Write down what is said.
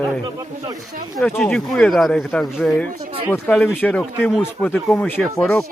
Ja ci dziękuję, Darek, także spotkaliśmy się rok temu, spotykamy się po roku.